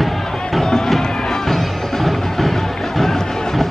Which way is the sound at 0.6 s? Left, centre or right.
Centre.